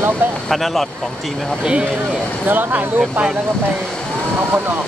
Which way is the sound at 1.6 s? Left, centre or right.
Right.